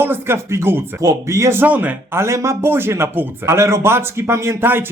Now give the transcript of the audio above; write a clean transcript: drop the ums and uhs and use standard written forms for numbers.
Polska w pigułce. Chłop bije żonę, ale ma bozie na półce. Ale robaczki, pamiętajcie,